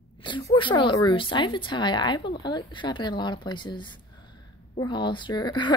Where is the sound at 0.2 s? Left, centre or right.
Centre.